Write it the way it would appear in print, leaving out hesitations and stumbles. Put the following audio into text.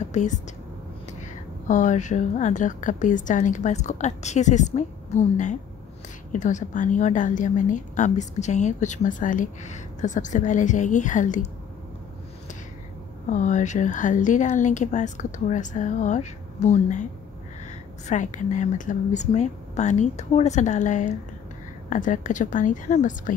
Paste. और अदरक का पेस्ट डालने के बाद इसको अच्छे से इसमें भूनना है। ये थोड़ा सा पानी और डाल दिया मैंने। अब इसमें जाएंगे कुछ मसाले। तो सबसे पहले जाएगी हल्दी, और हल्दी डालने के बाद इसको थोड़ा सा और भूनना है, फ्राई करना है। मतलब अब इसमें पानी थोड़ा सा डाला है, अदरक का जो पानी था ना, बस वही।